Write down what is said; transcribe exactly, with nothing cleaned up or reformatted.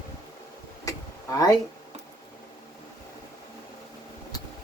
Alright?